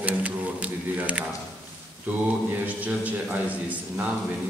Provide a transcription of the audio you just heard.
Pentru zidirea Ta. Tu ești Cel ce ai zis, n-am venit.